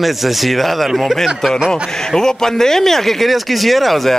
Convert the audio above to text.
Necesidad al momento, ¿no? Hubo pandemia, ¿qué querías que hiciera? O sea.